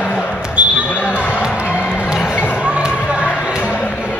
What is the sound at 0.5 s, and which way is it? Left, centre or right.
Basketball bounce, right.